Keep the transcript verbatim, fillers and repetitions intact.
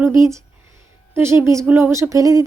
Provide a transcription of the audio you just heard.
বীজ। তো সেই বীজগুলো অবশ্য ফেলে দিতে।